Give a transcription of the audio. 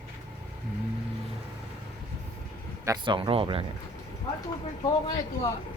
ดัดสองรอบแล้วเนี่ย อ๋อตัวเป็นโค้งไอ้ตัว